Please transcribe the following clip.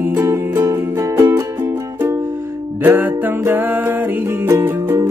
Datang dari hidup.